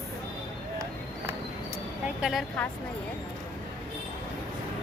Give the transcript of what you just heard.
काही कलर खास नाही आहे.